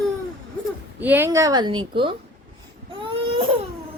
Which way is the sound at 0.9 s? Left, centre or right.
Centre.